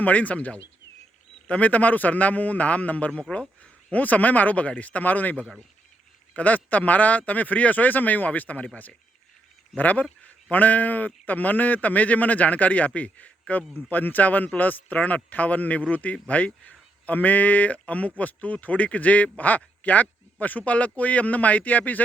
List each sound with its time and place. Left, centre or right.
0.0 s speech: left
3.3 s speech: centre
3.9 s speech: left